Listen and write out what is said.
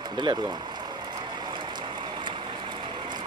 Endelea tu kama.